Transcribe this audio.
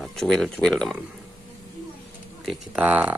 Cuil-cuil teman. Oke, kita